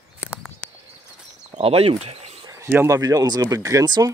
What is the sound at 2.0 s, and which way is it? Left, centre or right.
Cricket, right.